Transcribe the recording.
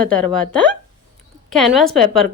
తర్వాత canvas paper.